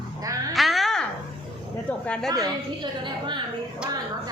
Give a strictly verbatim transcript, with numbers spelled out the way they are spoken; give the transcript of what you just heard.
อ่า เดี๋ยวจบกันแล้วเดี๋ยว ป้ายังคิดเลยตอนแรกป้ามีป้าเนาะ